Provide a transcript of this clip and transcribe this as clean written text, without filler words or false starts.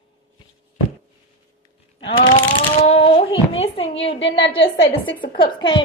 Oh, he missing you. Didn't I just say the Six of Cups came?